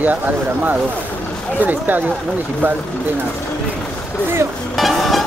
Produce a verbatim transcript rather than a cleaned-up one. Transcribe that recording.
Ya al gramado del Estadio Municipal de Nazca.